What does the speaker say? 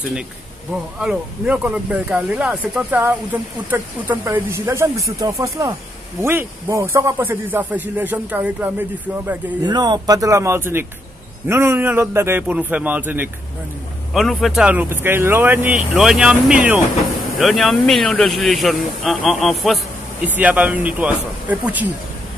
Martinique. Bon, alò, mi ankò lòt bagay ka alé la, sé tan-tala, ou tann palé di jilé jòn, piske ou té an Frans la. Wi. Bon, sa ou ka pansé di zafè jilé jòn ka réklamé diféran bagay ? Non, pa de la Martinique. Nou, nou ni an lòt bagay pou nou fè Matinik. Annou fè ta nou, paskè lè ou ni 1 milyon, lè ou ni 1 milyon de jilé jòn an Frans, isi-a pa menm ni 300. É poutji ?